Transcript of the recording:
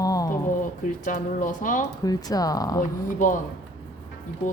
또 뭐 글자 눌러서 글자. 뭐 2번. 이곳.